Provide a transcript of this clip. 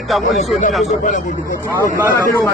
Yango lisusu.